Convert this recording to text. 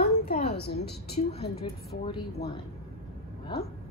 1,241. Well,